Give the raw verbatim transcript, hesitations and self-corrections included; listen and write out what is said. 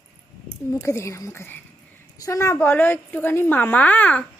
মুখে দেখে না, মুখে দেখে না। শোনা, বলো একটুখানি মামা।